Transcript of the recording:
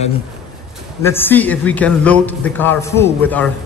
And let's see if we can load the car full with our